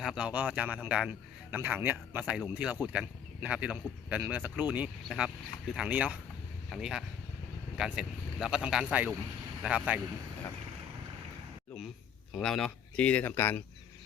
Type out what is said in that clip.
ครับเราก็จะมาทำการนำถังเนี่ยมาใส่หลุมที่เราขุดกันนะครับ ที่เราขุดกันเมื่อสักครู่นี้นะครับ คือถังนี้เนาะถังนี้ครับ การเสร็จเราก็ทำการใส่หลุมนะครับ ใส่หลุมนะครับ หลุมของเราเนาะที่ได้ทำการ